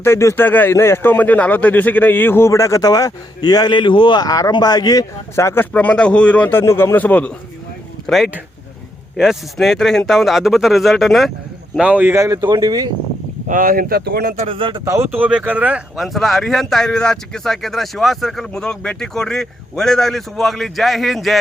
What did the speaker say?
45 ದಿವಸದಾಗ ಇನ್ನು ಎಷ್ಟೋ ಮಂದಿ 45 ದಿವಸಕ್ಕೆ ಈಗ ಹೂ ಬಿಡಾಕತ್ತವ. ಈಗಾಗಲೇ ಇಲ್ಲಿ ಹೂ ಆರಂಭ ಆಗಿ ಸಾಕಷ್ಟು ಪ್ರಮಾಣದಾಗ ಹೂ ಇರುವಂಥದ್ದು ನೀವು ಗಮನಿಸ್ಬೋದು. ರೈಟ್, ಎಸ್ ಸ್ನೇಹಿತರೆ, ಇಂಥ ಒಂದು ಅದ್ಭುತ ರಿಸಲ್ಟನ್ನು ನಾವು ಈಗಾಗಲೇ ತೊಗೊಂಡಿವಿ. ಇಂಥ ತೊಗೊಂಡಂಥ ರಿಸಲ್ಟ್ ತಾವು ತೊಗೋಬೇಕಂದ್ರೆ ಒಂದ್ಸಲ ಅರಿಹಂತ ಆಯುರ್ವೇದ ಚಿಕಿತ್ಸಾ ಕೇಂದ್ರ, ಶಿವಾ ಸರ್ಕಲ್, ಮುಧೋಳ್ ಭೇಟಿ ಕೊಡ್ರಿ. ಒಳ್ಳೇದಾಗಲಿ, ಶುಭವಾಗಲಿ. ಜೈ ಹಿಂದ್, ಜೈ.